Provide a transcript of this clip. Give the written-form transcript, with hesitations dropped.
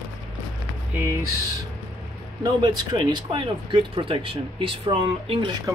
Is no bad screen, it's quite of good protection. It's from English.